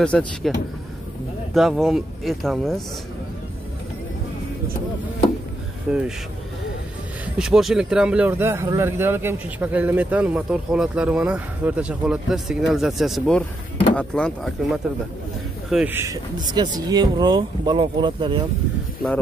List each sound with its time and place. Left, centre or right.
0.0 s speech: centre
5.9 s speech: centre
7.3 s speech: centre